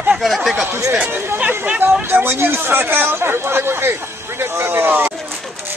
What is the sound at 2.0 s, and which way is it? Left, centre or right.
Speech, right.